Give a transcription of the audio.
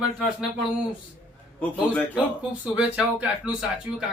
ટ્રસ્ટને પણ હું ખૂબ શુભેચ્છાઓ. બહુ ખૂબ ખૂબ શુભેચ્છાઓ કે આટલું સાચવ્યું.